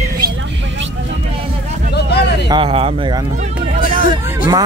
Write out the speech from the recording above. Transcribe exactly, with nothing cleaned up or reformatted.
Ajá, me gana.